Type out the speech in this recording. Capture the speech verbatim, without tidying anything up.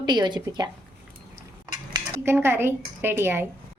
കൂട്ടി യോജിപ്പിക്കാം. ചിക്കൻ കറി റെഡിയായി.